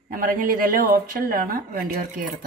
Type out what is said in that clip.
ഞാൻ പറഞ്ഞില്ല, ഇതെല്ലാം ഓപ്ഷനിലാണ്, വേണ്ടിയവർക്ക് ചേർത്താം.